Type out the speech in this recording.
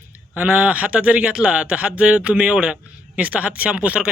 आणि हातात जरी घेतला तर हात जर तुम्ही एवढा नुसता हात शॅम्पूसारखा.